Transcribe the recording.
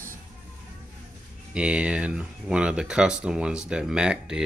And one of the custom ones that Mac did.